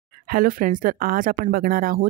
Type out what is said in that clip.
Hello friends, तर आज आपण बघणार आहोत.